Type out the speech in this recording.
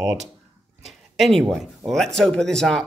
Anyway, let's open this up.